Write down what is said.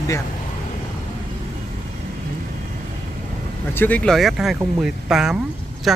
Đèn. Chiếc XLS 2018 trang.